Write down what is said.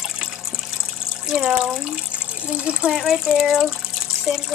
You know, there's a plant right there. Same.